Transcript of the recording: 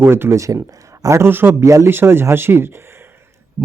গড়ে তুলেছেন। 1842 সালে ঝাঁসির।